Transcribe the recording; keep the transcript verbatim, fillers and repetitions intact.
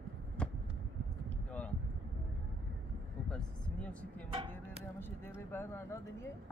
یارم. خب پس سینی و سیتی ما دیره همش دیره برنده دنیه.